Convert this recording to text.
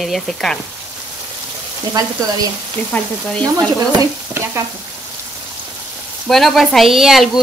Media secar. Le falta todavía. Le falta todavía. No mucho, pero sí, ya casi. Bueno, pues ahí al gusto.